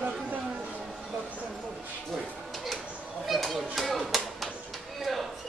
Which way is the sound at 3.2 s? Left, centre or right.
Centre.